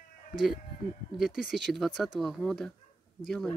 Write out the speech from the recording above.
2020 года. Делаем.